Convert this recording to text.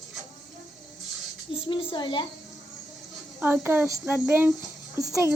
İsmini söyle. Arkadaşlar, benim Instagram.